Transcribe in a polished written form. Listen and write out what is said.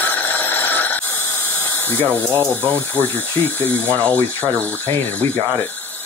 You got a wall of bone towards your cheek that you want to always try to retain, and we got it.